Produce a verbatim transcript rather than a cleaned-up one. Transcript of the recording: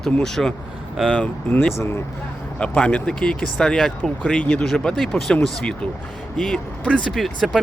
Тому що е, в них пам'ятники, які стоять по Україні дуже багато і по всьому світу. І, в принципі, це пам'ятники.